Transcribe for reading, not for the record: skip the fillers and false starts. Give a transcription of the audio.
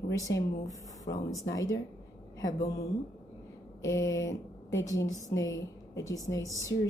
Recent movie from Snyder, Rebel Moon, and the Disney series.